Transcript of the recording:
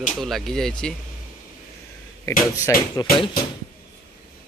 ସବୁ ଲାଗିଯାଇଛି। ଏଇଟା ହେଉଛି ସାଇଡ଼୍ ପ୍ରୋଫାଇଲ୍।